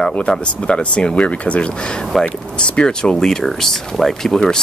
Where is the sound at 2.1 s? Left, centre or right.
Centre.